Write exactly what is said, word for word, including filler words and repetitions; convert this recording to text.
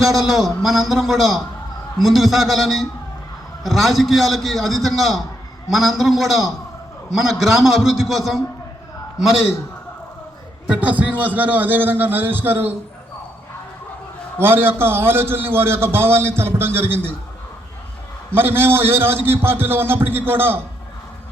జాడల్లో మనందరం కూడా ముందుకు సాగాలని, రాజకీయాలకి అతీతంగా మనందరం కూడా మన గ్రామ అభివృద్ధి కోసం మరి పిట్ట శ్రీనివాస్ గారు, అదేవిధంగా నరేష్ గారు వారి యొక్క ఆలోచనల్ని, వారి యొక్క భావాల్ని తెలపడం జరిగింది. మరి మేము ఏ రాజకీయ పార్టీలో ఉన్నప్పటికీ కూడా.